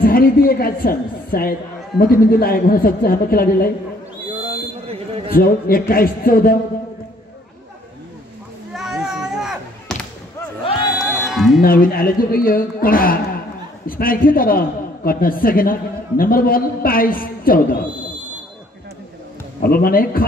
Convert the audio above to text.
झारिदिएका छन्, सायद मोतीबिन्दु लागेको हुन सक्छ हाम्रो खेलाडीलाई। 21-14। नवीन आलेजुको यो कडा स्पाइक थियो तर कट्न सकेन। नम्बर बल 22-14। अब भने।